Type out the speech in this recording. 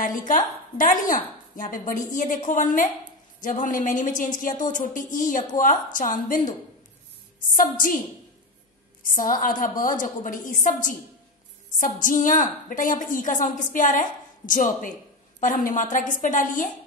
डाली का डालियां, यहाँ पे बड़ी ई है देखो वन में, जब हमने मैनी में चेंज किया तो छोटी ई यको आ चांद बिंदु। सब्जी, स आधा ब जको बड़ी ई सब्जी, सब्जियां, बेटा यहाँ पे ई का साउंड किस पे आ रहा है? ज पे, पर हमने मात्रा किस पे डाली है?